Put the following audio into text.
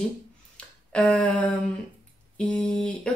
E eu